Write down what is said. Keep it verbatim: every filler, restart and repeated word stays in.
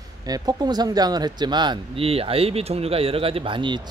예, 폭풍 성장을 했지만 이 아이비 종류가 여러 가지 많이 있죠.